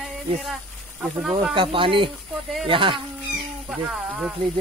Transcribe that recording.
इस बोर का पानी यहाँ देख लीजिए।